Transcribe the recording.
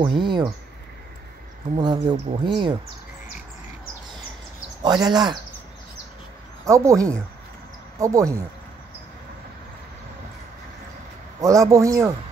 Burrinho. Vamos lá ver o burrinho. Olha lá. Olha o burrinho. Olha o burrinho. Olá, burrinho.